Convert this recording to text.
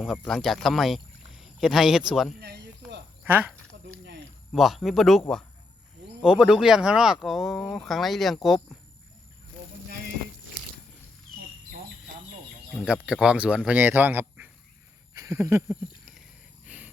ครับหลังจากทำไมเฮ็ดไร่เฮ็ดสวน ใหญ่อยู่ตัว ฮะ ปลาดุกใหญ่ บ่มีปลาดุกบ่โอ้ปลาดุกเลี้ยงข้างนอกโอ้ข้างในเลี้ยงกบ โอ้มันใหญ่2-3 โลแล้ว เหมือนกับเจ้าของสวนพ่อใหญ่ท้องครับ